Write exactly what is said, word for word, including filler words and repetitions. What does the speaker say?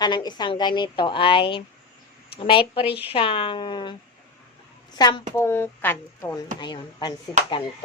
Ng isang ganito ay may free siyang sampung kanton. Ayun, pansit kanton.